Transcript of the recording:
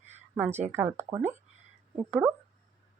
మంచిగా కలుపుకొని ఇప్పుడు.